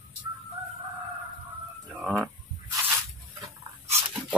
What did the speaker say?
Đó.